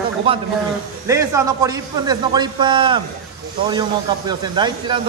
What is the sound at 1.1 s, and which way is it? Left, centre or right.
Speech, centre.